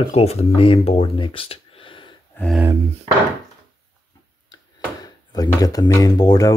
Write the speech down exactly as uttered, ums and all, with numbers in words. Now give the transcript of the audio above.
Let's go for the main board next. Um, if I can get the main board out.